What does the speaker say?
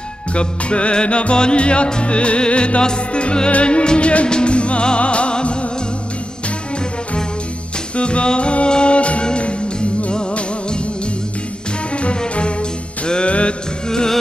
Che bene voglio a te da stregne in mano, te vado in mano e te.